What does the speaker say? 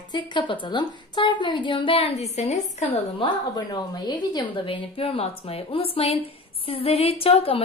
Artık kapatalım. Tarif ve videomu beğendiyseniz kanalıma abone olmayı, videomu da beğenip yorum atmayı unutmayın. Sizleri çok ama